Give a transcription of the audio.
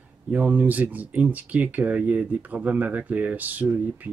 Ils ont nous indiqué qu'il y a des problèmes avec les souris, puis.